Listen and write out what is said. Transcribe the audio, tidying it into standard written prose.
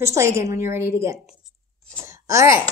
Push play again when you're ready to get. All right.